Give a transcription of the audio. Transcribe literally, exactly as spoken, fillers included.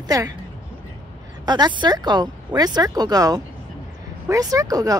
There. Oh, that's Circle. Where's Circle go? Where's Circle go?